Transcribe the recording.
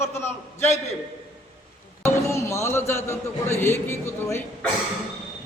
కోరుతున్నాం. జై భీమ్. కేవలం మాల జాతి అంతా కూడా ఏకీకృతమై.